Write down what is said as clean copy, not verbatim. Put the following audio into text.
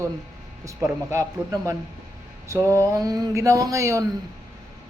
Tapos para maka-upload naman. So ang ginawa ngayon,